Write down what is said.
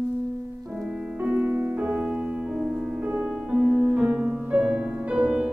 (no speech)